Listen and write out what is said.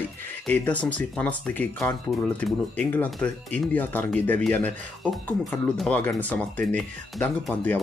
ඒ 1952 කාන්පූර් වල තිබුණු එංගලන්ත ඉන්දියා තරගයේ දැවී යන ඔක්කොම කඩලු දවා ගන්න සමත් වෙන්නේ දඟ පන්දු.